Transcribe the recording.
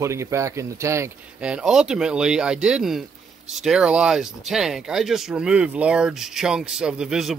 Putting it back in the tank. And ultimately, I didn't sterilize the tank. I just removed large chunks of the visible